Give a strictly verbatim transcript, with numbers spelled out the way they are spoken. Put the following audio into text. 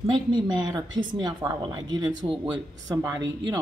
make me mad or piss me off, or I would like get into it with somebody, you know.